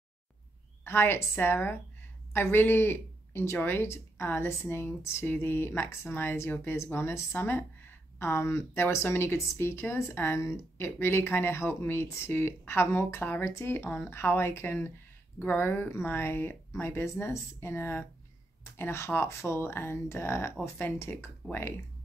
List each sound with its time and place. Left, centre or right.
0.8 s a woman's voice: left